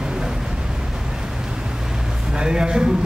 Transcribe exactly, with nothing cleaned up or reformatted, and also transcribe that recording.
La delegación cultural.